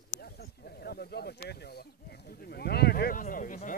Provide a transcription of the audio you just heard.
Onda džaba četnja ova.